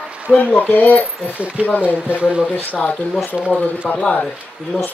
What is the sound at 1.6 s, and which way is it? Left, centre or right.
Speech, right.